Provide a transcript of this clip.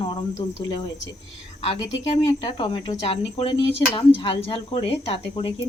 নরম তুলতুলে হয়েছে। আগে থেকে আমি একটা টমেটো চাটনি করে নিয়েছিলাম ঝাল ঝাল করে, তাতে করে কিন্তু।